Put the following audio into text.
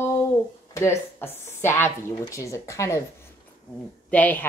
This a Savvy, which is a kind of, they